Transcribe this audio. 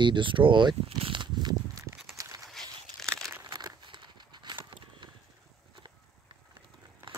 Destroyed.